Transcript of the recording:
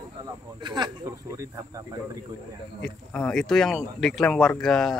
untuk telusuri tahap-tahapan berikutnya. Itu yang diklaim warga.